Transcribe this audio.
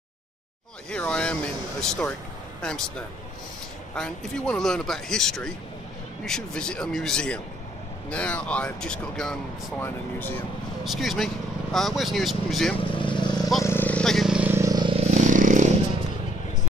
Right, here I am in historic Amsterdam, and if you want to learn about history, you should visit a museum. Now I've just got to go and find a museum. Excuse me, where's the nearest museum? What? Thank you.